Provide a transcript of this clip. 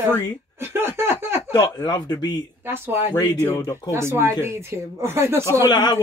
Free. Dot love the beat. That's why I radio.co.uk. That's why I need him. All right, that's I feel like I